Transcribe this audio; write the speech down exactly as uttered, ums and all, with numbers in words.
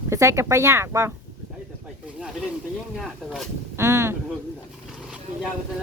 ไปใส่กับไปยากบ่ ใช้แต่ไปง่ายไปเล่นไปยังง่ายแต่ว่า อืม มันหึงน่ะยาวไป.